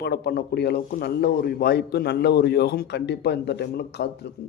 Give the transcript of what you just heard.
பண்ணக்கூடிய அளவுக்கு நல்ல ஒரு வாய்ப்பு, நல்ல ஒரு யோகம் கண்டிப்பாக இந்த டைமில் காத்திருக்கும்.